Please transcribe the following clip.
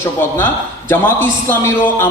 পদ না, জামাত ইসলামীরও।